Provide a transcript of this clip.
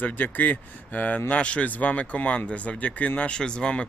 Завдяки нашої з вами команди, завдяки нашої з вами.